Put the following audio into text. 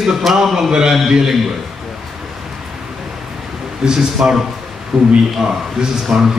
The problem that I'm dealing with. This is part of who we are. This is part of